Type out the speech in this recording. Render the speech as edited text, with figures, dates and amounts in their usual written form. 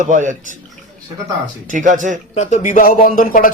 পাওয়া যাচ্ছে। সেটা তো আছে। ঠিক আছে, আপনার তো বিবাহ বন্ধন করা।